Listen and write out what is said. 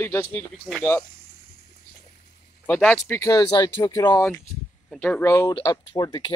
It does need to be cleaned up. But that's because I took it on a dirt road up toward the